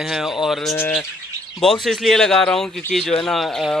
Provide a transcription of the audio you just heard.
हैं। और बॉक्स इसलिए लगा रहा हूँ क्योंकि जो है ना।